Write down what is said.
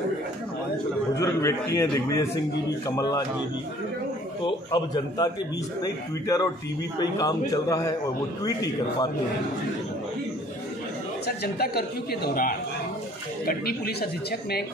बुजुर्ग व्यक्ति हैं दिग्विजय सिंह जी भी, कमलनाथ जी भी, तो अब जनता के बीच नहीं, ट्विटर और टीवी पे ही काम चल रहा है और वो ट्वीट ही कर पाते हैं। सर, जनता कर्फ्यू के दौरान कटनी पुलिस अधीक्षक ने